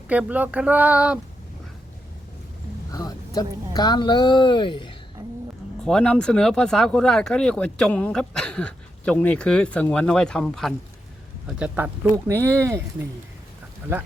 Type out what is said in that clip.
เก็บแล้วครับ จัดการเลย ขอนำเสนอภาษาโคราชเขาเรียกว่าจงครับ จงนี่คือสงวนเอาไว้ทำพันธุ์ เราจะตัดลูกนี้นี่ตัดไปละ